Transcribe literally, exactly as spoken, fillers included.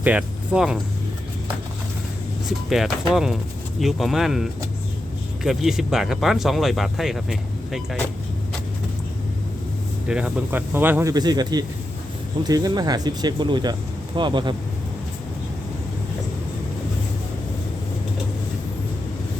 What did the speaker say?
แปดฟอง สิบแปดฟองอยู่ประมาณ เกือบยี่สิบบาทครับประมาณสองร้อยบาทไทยครับนี่ไทยไก่ เดี๋ยวนะครับเบิ่งก่อนเพราะว่าผมจะไปซื้อกะทิ ผมถือเงินมาหาสิบเช็คบ่รู้จะพ่อบ่ครับ